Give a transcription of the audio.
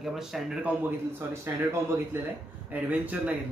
आपण standard combo घेतलं, sorry, standard combo घेतलेला आहे, ॲडव्हेंचर नाही घेतलं.